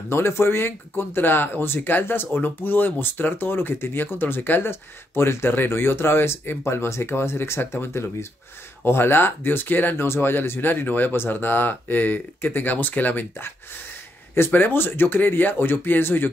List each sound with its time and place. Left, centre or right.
0.1 s speech: left
10.0 s speech: left